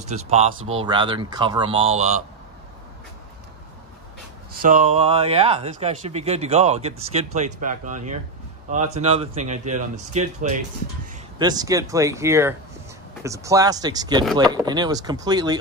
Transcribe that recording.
As possible rather than cover them all up. So yeah, this guy should be good to go. I'll get the skid plates back on here. Oh, that's another thing I did on the skid plates. This skid plate here is a plastic skid plate, and it was completely